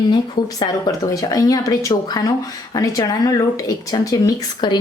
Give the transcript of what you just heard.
ખૂબ સારું કરતું હોય છે. અહીંયા આપણે ચોખાનો અને ચણાનો લોટ એક ચમચી મિક્સ કરીને.